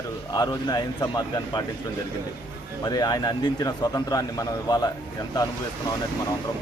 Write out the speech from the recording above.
ఆ రోజున అహింసా మార్గాన్ని పాటించడం జరిగింది. మరి ఆయన అందించిన స్వతంత్రాన్ని మనం ఇవాళ ఎంత అనుభవిస్తున్నాం అనేది మనం అందరం.